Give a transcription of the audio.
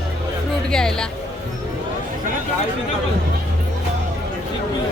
Fruit घ्यायला.